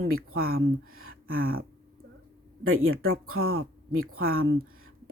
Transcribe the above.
มีความ ละเอียดรอบคอบ มีความ